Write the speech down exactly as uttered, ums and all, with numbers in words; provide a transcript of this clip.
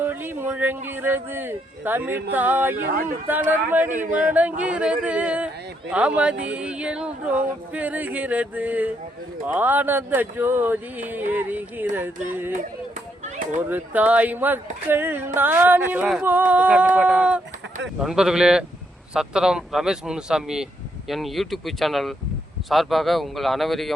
ஒளி முழங்கிறது, தமிழ் தாயின் தளர்மடி வணங்கிறது, அமைதி என்றும் பெறுகிறது, ஆனந்த ஜோதி எரிகிறது. ஒரு தாய் மக்கள் நான் என்போம். நண்பர்களே, சத்திரம் ரமேஷ் முனுசாமி என் யூடியூப் சேனல் சார்பாக உங்கள் அனைவரையும்.